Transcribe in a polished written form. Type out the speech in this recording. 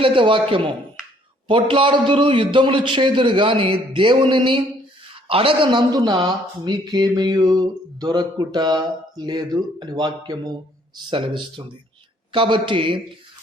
వాక్యము, పొట్లాడుదురు, యుద్ధములు చేదురు గాని దేవునిని అడగనందున మీకేమీయు దొరకుట లేదు అని వాక్యము సెలవిస్తుంది. కాబట్టి.